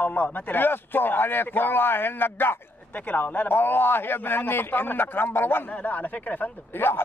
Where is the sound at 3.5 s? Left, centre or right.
Left.